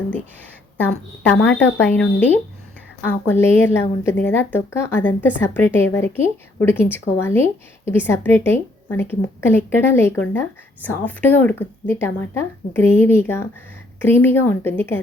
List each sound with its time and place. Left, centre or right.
1.5 s a woman's voice: centre